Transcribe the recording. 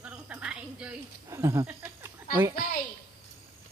Karong ta ma-enjoy. Uy.